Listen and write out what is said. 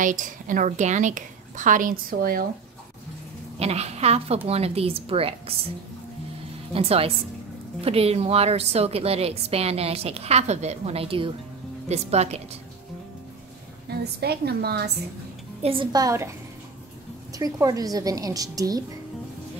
An organic potting soil and a half of one of these bricks. And so I put it in water, soak it, let it expand, and I take half of it when I do this bucket. Now the sphagnum moss is about 3/4 of an inch deep.